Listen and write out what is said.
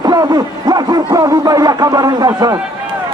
Ҳаким Пиёди ба яқа баранда шуд.